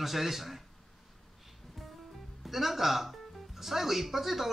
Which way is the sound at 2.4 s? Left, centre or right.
Centre.